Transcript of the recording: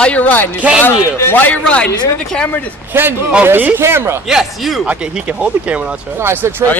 While you're riding, Can you? While you're riding, just with the camera, just Can you? Oh, me? The camera. Yes, you. He can hold the camera, not try. No, I said Trey.